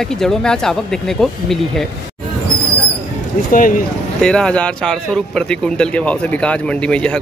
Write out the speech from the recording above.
की जड़ों में आज आवक देखने को मिली है। 13,400 रुपये प्रति क्विंटल के भाव से बिका आज मंडी में यह।